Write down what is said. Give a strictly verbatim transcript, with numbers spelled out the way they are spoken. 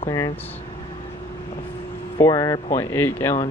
Clearance, a four point eight gallon.